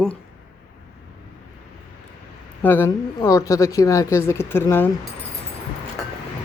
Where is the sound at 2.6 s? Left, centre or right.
Centre.